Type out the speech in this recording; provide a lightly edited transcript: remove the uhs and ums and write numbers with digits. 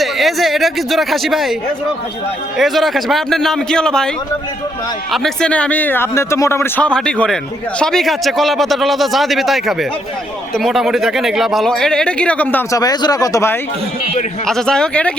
এই যে এটা কি জোড়া খাসি ভাই? এই জোড়া খাসি ভাই। আপনার নাম কি হলো ভাই? আপনি চেনে আমি, আপনি তো মোটামুটি সব হাঁটি ঘোরেন, সবই খাচ্ছে, কলা পাতা টলা যা দিবে তাই খাবে। তো মোটামুটি দেখেন এগুলা ভালো। এটা কিরকম দাম চাবে? এই জোড়া কত ভাই? আচ্ছা যাই হোক, এটা।